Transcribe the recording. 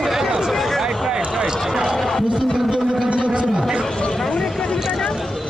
প্রস্তুত থাকবে।